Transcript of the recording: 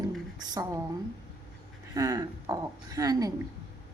125ออก51